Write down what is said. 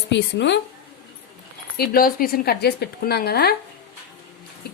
ఈ blouse పీస్ను cut చేసి పెట్టుకున్నాం కదా.